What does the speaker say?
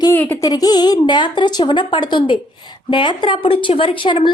ఇటు తిరిగి నేత్ర చివన పడుతుంది. నేత్ర అప్పుడు చివరి క్షణంలో.